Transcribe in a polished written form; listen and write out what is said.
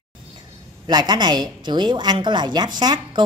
Loài cá này chủ yếu ăn các loài giáp xác, côn.